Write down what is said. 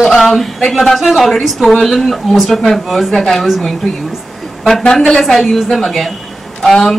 Like Natasha has already stolen most of my words that I was going to use, but nonetheless I'll use them again.